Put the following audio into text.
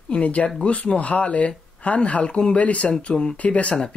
Ine jat gusmo hale han halkum belisan tsum thi besanapi.